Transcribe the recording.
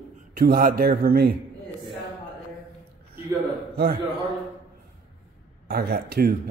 Too hot there for me. It is so hot there. You got a Harley? I got two.